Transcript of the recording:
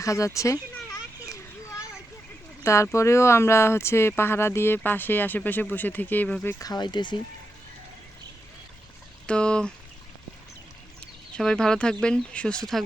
দেখা যাচ্ছে। তারপরেও আমরা হচ্ছে পাহারা দিয়ে পাশে আশেপাশে বসে থেকে এইভাবে খাওয়াইতেছি। তো সবাই ভালো থাকবেন, সুস্থ থাকবেন।